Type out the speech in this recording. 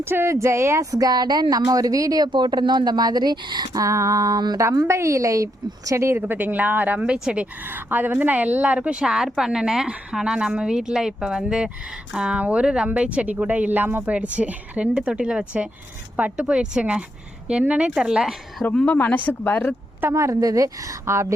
To Jaya's garden. நம்ம ஒரு video போட்டிருந்தோம். இந்த மாதிரி ரம்பை இலை செடி இருக்குது பார்த்தீங்களா, ரம்பை செடி. அதை வந்து நான் எல்லாருக்கும் ஷேர் பண்ணினேன். ஆனால் நம்ம வீட்டில் இப்போ வந்து ஒரு ரம்பை செடி கூட இல்லாமல் போயிடுச்சு. 2 தொட்டியில் வச்சேன், பட்டு போயிடுச்சுங்க. என்னன்னே தெரில, ரொம்ப மனசுக்கு வருத்தமாக இருந்தது. அப்படி.